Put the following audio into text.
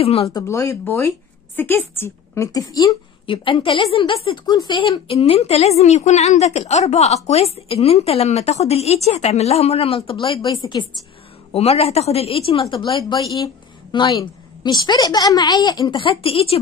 Multiplied by 60. متفقين؟ يبقى انت لازم بس تكون فاهم ان انت لازم يكون عندك الأربع اقواس، ان انت لما تاخد ال 80 هتعمل لها مرة multiplied by 60، ومرة هتاخد ال 80 multiplied by إيه؟ 9. مش فارق بقى معايا انت خدت 80.